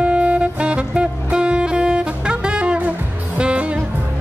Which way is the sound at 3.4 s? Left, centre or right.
Centre.